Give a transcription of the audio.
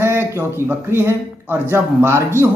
है क्योंकि वक्री हैं, और जब मार्गी।